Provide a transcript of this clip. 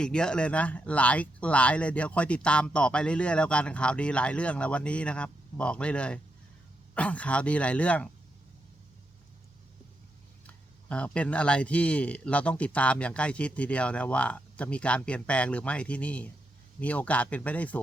อีกเยอะเลยนะหลายหลายเลยเดี๋ยวคอยติดตามต่อไปเรื่อยๆแล้วกันข่าวดีหลายเรื่องแล้ววันนี้นะครับ บอกได้เลย ข่าวดีหลายเรื่อง เป็นอะไรที่เราต้องติดตามอย่างใกล้ชิดทีเดียวนะว่าจะมีการเปลี่ยนแปลงหรือไม่ที่นี่ มีโอกาสเป็นไปได้สูง